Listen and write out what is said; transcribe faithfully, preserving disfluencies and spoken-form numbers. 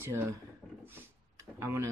To, I wanna.